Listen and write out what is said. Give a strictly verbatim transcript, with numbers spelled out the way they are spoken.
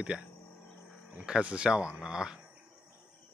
点，我们开始下网了啊。